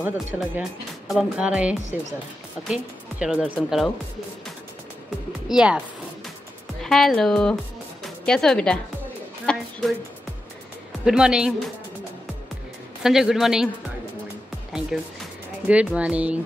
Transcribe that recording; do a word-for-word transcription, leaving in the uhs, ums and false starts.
बहुत अच्छा लगा। अब हम खा रहे हैं सेव सर। ओके चलो दर्शन कराओ। यस हेलो, कैसे हो बेटा? Good. Good morning Sanjay, good morning. Thank you. Good morning.